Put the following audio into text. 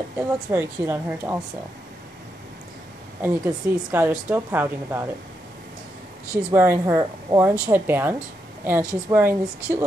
It looks very cute on her also. And you can see Skyelar still pouting about it. She's wearing her orange headband, and she's wearing these cute